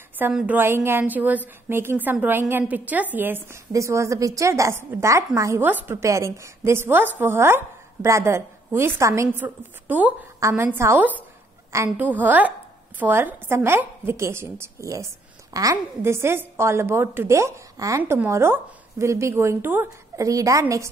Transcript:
Some drawing and she was making some drawing and pictures. Yes, this was the picture that Mahi was preparing. This was for her brother who is coming to Aman's house and to her for summer vacations. Yes, and this is all about today, and tomorrow we'll be going to read our next.